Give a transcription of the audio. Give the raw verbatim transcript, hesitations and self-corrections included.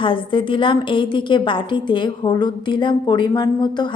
ভাজতে দিলাম। এইদিকে বাটিতে হলুদ দিলাম পরিমাণ মতো।